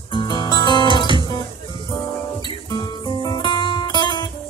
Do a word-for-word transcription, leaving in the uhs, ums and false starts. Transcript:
(no speech)